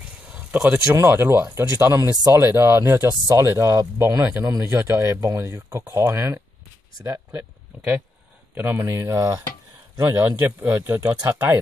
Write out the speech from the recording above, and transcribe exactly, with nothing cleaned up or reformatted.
Tôi có thể chỉ nó cho luôn cho chỉ tao nó mình xó lại đó, nếu cho xó lại đó bông này cho nó mình cho cho em bông có khó hết. See that clip? Okay, cho nó mình ờ rồi cho cho cho cho chặt cái.